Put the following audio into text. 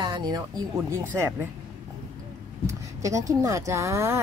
นี่เนาะ ยิ่งอุ่นยิ่งแซ่บเลย เจอกันคลิปหน้าจ้า